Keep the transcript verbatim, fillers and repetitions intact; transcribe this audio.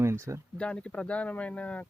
ఏంటి సార్? దానికి ప్రధానమైన.